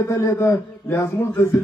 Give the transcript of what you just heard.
ده، لا زموږ د.